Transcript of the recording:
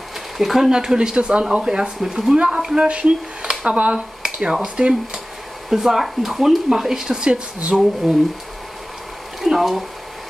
Ihr könnt natürlich das dann auch erst mit Brühe ablöschen, aber ja, aus dem besagten Grund mache ich das jetzt so rum. Genau.